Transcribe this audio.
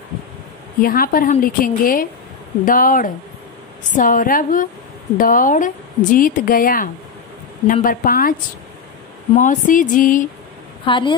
यहाँ पर हम लिखेंगे दौड़, सौरभ दौड़ जीत गया। नंबर 5, मौसी जी खाली।